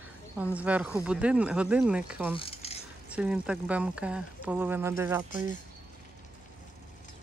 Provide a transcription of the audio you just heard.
Вон зверху годинник, вон. Це він так бемкає, 8:30.